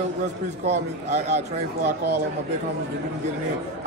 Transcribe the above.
Russ Priest call me. I train for, I call all my big homies, and we can get it in.